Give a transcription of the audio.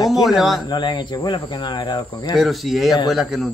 ¿Cómo le va? No le han hecho burla porque no han agarrado confianza. Pero si ella fue la que nos